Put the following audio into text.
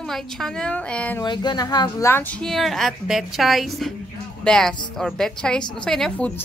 My channel, and we're gonna have lunch here at Betchay's Best or Betchay's, ano yun, food.